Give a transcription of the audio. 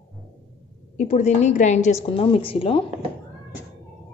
ఇప్పుడు దీన్ని గ్రైండ్ చేసుకుందాం మిక్సీలో.